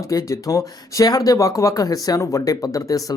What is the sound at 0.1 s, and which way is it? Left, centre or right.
Speech, left.